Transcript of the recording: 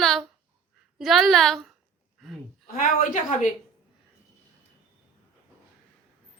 দাও, জল দাও। হ্যাঁ, ওইটা খাবে।